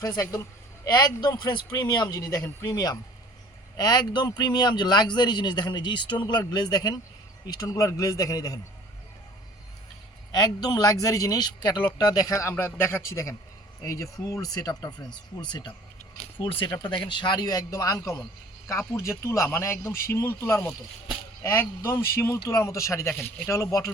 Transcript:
Friends, একদম একদম friends premium জিনিস দেখেন, প্রিমিয়াম, একদম প্রিমিয়াম যে লাক্সারি জিনিস দেখেন। এই যে স্টোনগুলোর গ্লেজ দেখেন, স্টোনগুলোর গ্লেজ দেখেন, এই দেখেন একদম লাক্সারি জিনিস। ক্যাটালগটা আমরা দেখাচ্ছি, দেখেন এই যে ফুল সেট আপটা friends, full set আপটা দেখেন। শাড়িও একদম আনকমন, কাপড় যে তুলা মানে একদম শিমুল তুলার মতো, একদম শিমুল তুলার মতো শাড়ি দেখেন। এটা হলো বটল।